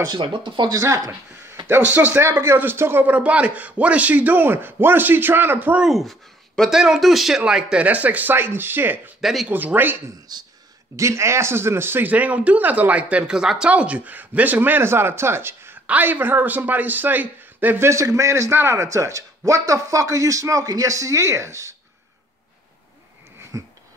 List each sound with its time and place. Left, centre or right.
0.1 s speech: right
0.7 s speech: right
1.7 s speech: right
5.8 s speech: centre; by 9.1 s right
9.2 s speech: centre
9.5 s speech: right
10.3 s speech: right
11.0 s speech: right
17.8 s a man's voice: right
23.5 s wheeze: right